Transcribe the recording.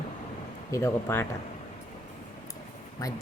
ఇదొక పాట.